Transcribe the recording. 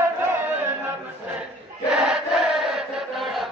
ज़ैनब से कहते थे।